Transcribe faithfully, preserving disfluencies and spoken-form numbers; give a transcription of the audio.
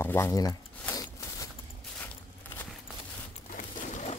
Quăng như nè.